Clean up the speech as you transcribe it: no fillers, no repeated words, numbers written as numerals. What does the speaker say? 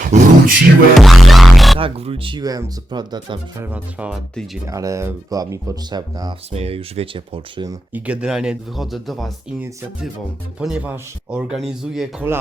Wróciłem! Tak, wróciłem. Co prawda ta przerwa trwała tydzień, ale była mi potrzebna, w sumie już wiecie po czym. I generalnie wychodzę do was z inicjatywą, ponieważ organizuję